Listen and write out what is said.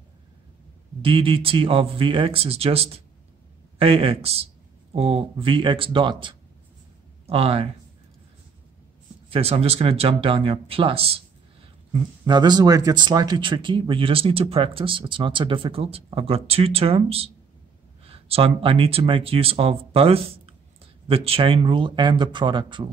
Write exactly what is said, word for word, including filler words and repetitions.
D D T of V X is just A X, or V X dot I. Okay, so I'm just gonna jump down here, plus. Now this is where it gets slightly tricky, but you just need to practice. It's not so difficult. I've got two terms, so I'm, I need to make use of both the chain rule and the product rule.